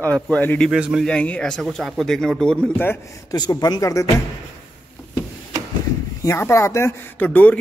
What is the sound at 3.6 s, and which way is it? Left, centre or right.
Speech, left.